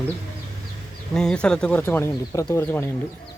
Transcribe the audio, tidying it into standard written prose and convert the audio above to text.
ഇനി ഈ സ്ഥലത്ത് കുറച്ച് പണിയുണ്ട്, ഇപ്പുറത്ത് കുറച്ച് പണിയുണ്ട്.